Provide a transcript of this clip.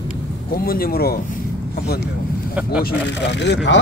고문님으로 한번 모실까.